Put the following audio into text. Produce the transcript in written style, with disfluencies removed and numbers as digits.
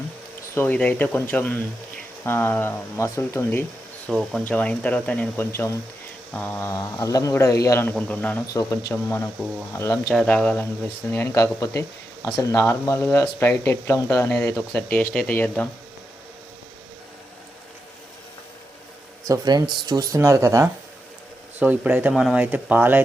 So ఇదైతే కొంచెం మసులుతుంది. So కొంచెం అయిన తర్వాత నేను కొంచెం అల్లం కూడా వేయాలనుకుంటున్నాను. సో కొంచెం మనకు అల్లం చాయ్ తాగాలనిపిస్తుంది, కానీ కాకపోతే అసలు నార్మల్గా స్ప్రైట్ ఎట్లా ఉంటుంది అనేది అయితే ఒకసారి టేస్ట్ అయితే చేద్దాం. సో ఫ్రెండ్స్ చూస్తున్నారు కదా, సో ఇప్పుడైతే మనం అయితే పాలు.